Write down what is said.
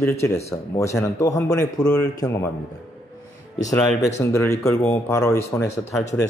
11절에서 모세는 또 한 번의 불을 경험합니다. 이스라엘 백성들을 이끌고 바로의 손에서 탈출해.